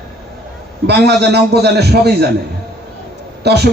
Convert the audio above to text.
বাংলা জানে, অঙ্ক জানে, সবই জানে। তো।